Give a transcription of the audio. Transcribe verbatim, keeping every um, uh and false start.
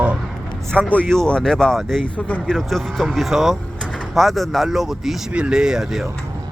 상고 이후 내봐. 내 소송기록 접수통지서 받은 날로부터 이십 일 내에 해야 돼요.